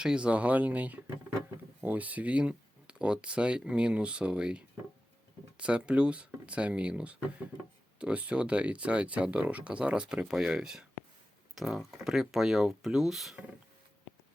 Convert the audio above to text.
Загальний, ось він, оцей мінусовий. Це плюс, це мінус. Ось сюди і ця, і ця дорожка. Зараз припаяюсь. Так, припаяв плюс.